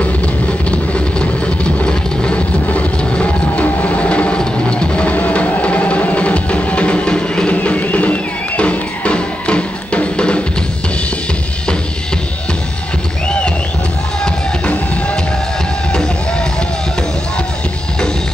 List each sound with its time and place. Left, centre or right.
0.7 s vehicle: centre